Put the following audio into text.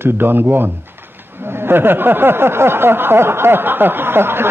To Don Juan.